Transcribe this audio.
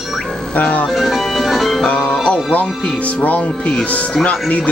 Oh, wrong piece, wrong piece. Do not need